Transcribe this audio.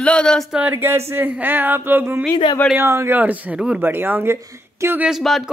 Hello दोस्तों, और कैसे हैं आप लोग? उम्मीद है बढ़िया होंगे और ज़रूर बढ़िया होंगे, क्योंकि इस बात को।